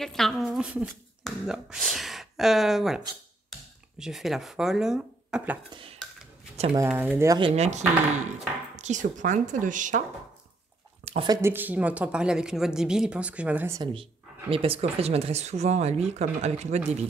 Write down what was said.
Non. Voilà. Je fais la folle. Hop là. Tiens, bah, d'ailleurs, il y a le mien qui se pointe de chat. En fait, dès qu'il m'entend parler avec une voix de débile, il pense que je m'adresse à lui. Mais parce qu'en fait, je m'adresse souvent à lui comme avec une voix de débile.